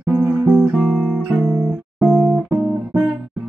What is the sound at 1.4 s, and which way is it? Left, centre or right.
Music, right.